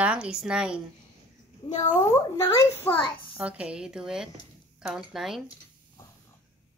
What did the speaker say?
Lang is 9. No, 9 first. Okay, you do it. Count 9.